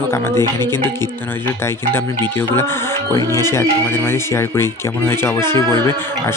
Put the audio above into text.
আমাদের এখানে কিন্তু কীর্তন হয়েছিল, তাই কিন্তু আমি ভিডিওগুলো করে নিয়ে এসে আর তোমাদের মাঝে শেয়ার করি। কেমন হয়েছে অবশ্যই বলবে। আর।